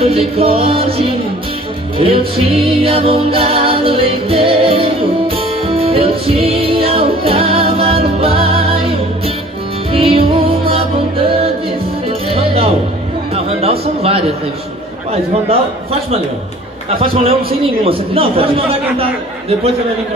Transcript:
De corte, eu tinha bom gado leiteiro, eu tinha um cavalo baio e uma abundante Randall. Ah, o Randall são várias, né, bicho? Rapaz, Randall, Fátima Leão. A Fátima Leão não sei nenhuma, você acredita? Não, Fátima vai cantar, depois você vai vir.